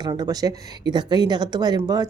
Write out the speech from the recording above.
പക്ഷേ ഇതൊക്കെ ഇതിന്റെ അകത്ത് വരുമ്പോൾ.